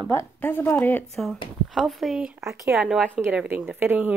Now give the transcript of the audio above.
But that's about it. So hopefully I know I can get everything to fit in here.